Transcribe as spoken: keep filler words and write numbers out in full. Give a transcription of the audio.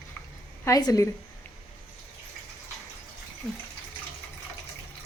Hi சொல்லிடு.